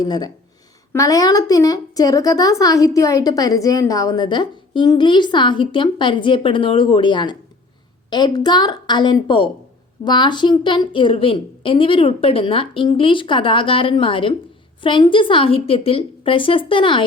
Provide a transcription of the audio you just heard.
മലയാളത്തിന് ചെറുകഥാ സാഹിത്യമായിട്ട് പരിചയം ഉണ്ടാവുന്നത് ഇംഗ്ലീഷ് സാഹിത്യം പരിചയപ്പെടുന്നതോടുകൂടിയാണ്. Edgar Allan Poe, Washington Irving എന്നിവരുൾപ്പെടുന്ന English കഥാകാരന്മാരും French സാഹിത്യത്തിൽ പ്രശസ്തനായ.